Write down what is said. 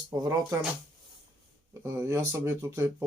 Z powrotem. Ja sobie tutaj.